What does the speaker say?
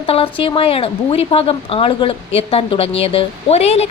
തളർച്ചയുമായാണ് ഭൂരിഭാഗം ആളുകളും എത്താൻ തുടങ്ങിയത്. ഒരേ.